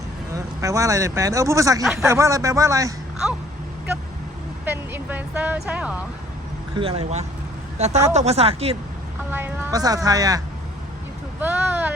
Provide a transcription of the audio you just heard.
เออแปลว่าอะไรเนี่ยแปลเออพูดภาษาอังกฤษแปลว่าอะไรแปลว่าอะไร เอ้า ก็เป็นอินฟลูเอนเซอร์ใช่หรอ คืออะไรวะแต่ตาตกภาษาอังกฤษ อะไรล่ะ ภาษาไทยอ่ะ ยูทูบเบอร์.